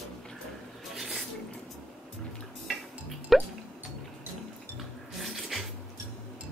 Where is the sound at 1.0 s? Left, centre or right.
Centre.